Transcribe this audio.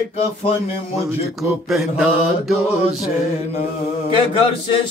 कफन मुझको पहना दो ज़ैनब। के घर से।